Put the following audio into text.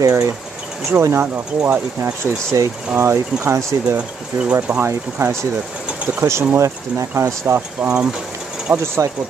Area. There's really not a whole lot you can actually see. You can kind of see if you're right behind, you can kind of see the cushion lift and that kind of stuff. I'll just cycle.